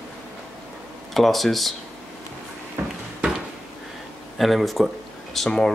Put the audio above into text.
Glasses. And then we've got some more